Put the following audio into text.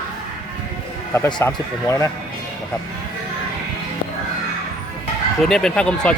ตัดไป30กว่าหัวแล้วนะครับ ผืนนี้เป็นผ้าคมซอย